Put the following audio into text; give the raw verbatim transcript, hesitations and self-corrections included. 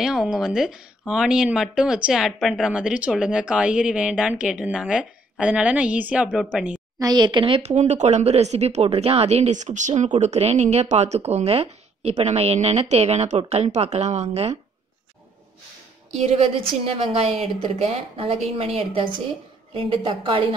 அவங்க வந்து ஆனியன் மட்டும் வச்சு ஆட் பண்ணுற மாதிரி சொல்லுங்கள், காய்கறி வேண்டான்னு கேட்டிருந்தாங்க. அதனால் நான் ஈஸியாக அப்லோட் பண்ணி நான் ஏற்கனவே பூண்டு குழம்பு ரெசிபி போட்டிருக்கேன், அதையும் டிஸ்கிரிப்ஷனில் கொடுக்குறேன், நீங்கள் பார்த்துக்கோங்க. இப்போ நம்ம என்னென்ன தேவையான பொருட்கள்னு பார்க்கலாம் வாங்க. இருபது சின்ன வெங்காயம் எடுத்திருக்கேன், நல்லா க்ளீன் பண்ணி எடுத்தாச்சு. ரெண்டு தக்காளி.